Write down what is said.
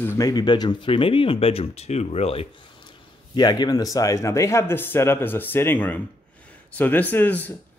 Is maybe bedroom 3, maybe even bedroom 2, really. Yeah, given the size. Now they have this set up as a sitting room. So this is